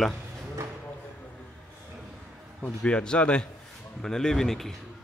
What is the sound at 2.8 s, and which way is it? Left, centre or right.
A man's voice, centre.